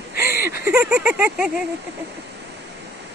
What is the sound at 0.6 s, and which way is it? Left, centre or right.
Speech, centre.